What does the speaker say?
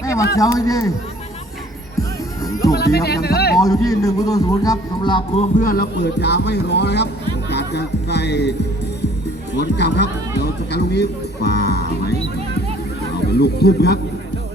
แม่หวัดเสียวจริงๆโชคดีครับยังสกอร์อยู่ที่1-0ครับสำหรับรวมเพื่อนแล้วเปิดยาวไม่รอนะครับ โอกาสจะได้ สวนกลับครับเดี๋ยวสกัดลูกนี้ฝ่าไหม เอาเป็นลูกทุ่มครับ